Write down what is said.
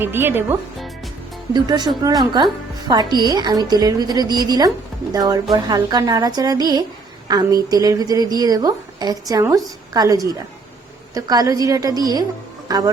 দিয়ে দেব। দুটো শুকনো লঙ্কা ফাটিয়ে আমি তেলের ভিতরে দিয়ে দিলাম। দেওয়ার পর হালকা নাড়াচাড়া দিয়ে আমি তেলের ভিতরে দিয়ে দেব 1 চামচ কালো জিরা। তো কালো জিরাটা দিয়ে আবার।